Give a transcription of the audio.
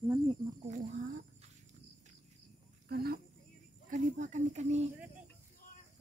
Lami makuha. Kana kani ba kani kani.